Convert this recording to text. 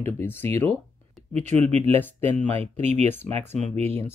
To be 0, which will be less than my previous maximum variance.